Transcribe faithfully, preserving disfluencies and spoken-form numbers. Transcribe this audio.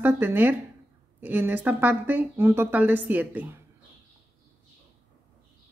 Hasta tener en esta parte un total de siete.